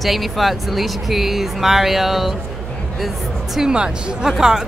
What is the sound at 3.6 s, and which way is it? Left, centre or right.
Speech, centre.